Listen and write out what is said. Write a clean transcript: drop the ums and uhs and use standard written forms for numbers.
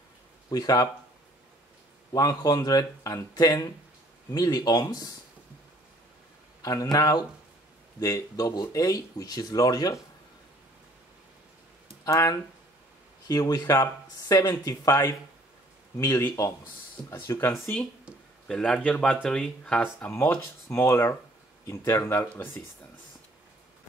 We have 110 milliohms, and now the double A, which is larger, and here we have 75 milliohms. As you can see, the larger battery has a much smaller internal resistance.